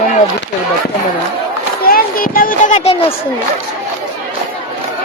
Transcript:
కనిపిస్తుంది బతుకమ్మను. సేమ్ దీంట్లో కూడా కట్టండి వస్తుంది.